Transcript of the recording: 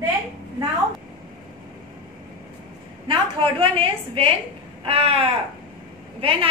Then now third one is when